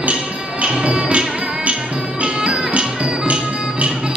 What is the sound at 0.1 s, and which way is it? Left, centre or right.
Music, right.